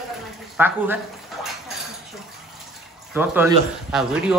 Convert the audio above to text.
પાકું છે તો લ્યો આ વીડિયો.